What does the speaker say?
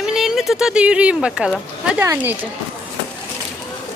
Elini tut, hadi yürüyün bakalım. Hadi anneciğim.